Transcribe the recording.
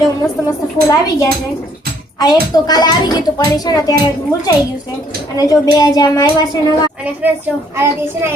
જો મસ્ત મસ્ત ફૂલ આવી ગયા છે. આ એક તો કાલે આવી ગયું હતું, પણ એ છે ને અત્યારે મુરઝાઈ ગયું છે. અને જો બે આજે આમાં આવ્યા છે નવા. અને ફ્રેન્ડ્સ, જો આરાધ્ય છે ને.